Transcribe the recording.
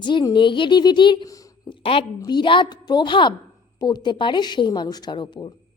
যে নেগেটিভিটির এক বিরাট প্রভাব পড়তে পারে সেই মানুষটার ওপর।